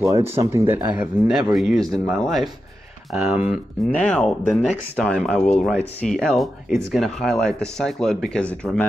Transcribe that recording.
Something that I have never used in my life. Now, the next time I will write CL, it's going to highlight the cycloid because it